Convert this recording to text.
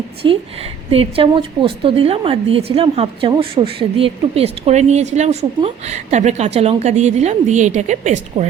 দিচ্ছি 1.5 চামচ পোস্ত দিলাম, আর দিয়েছিলাম হাফ চামচ সর্ষে দিয়ে একটু পেস্ট করে নিয়েছিলাম শুকনো। তারপরে কাঁচা লঙ্কা দিয়ে দিলাম, দিয়ে এটাকে পেস্ট করে।